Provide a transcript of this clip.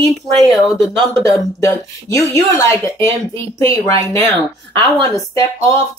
Player, the number, you're like the MVP right now. I want to step off.